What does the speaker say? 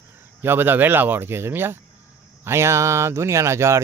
જો આ બધા વેલાવળ છે, સમજ્યા? અહીંયા દુનિયાના ઝાડ.